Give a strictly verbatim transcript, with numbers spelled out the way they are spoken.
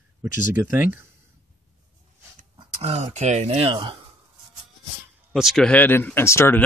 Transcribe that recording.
which is a good thing. Okay, now let's go ahead and, and start it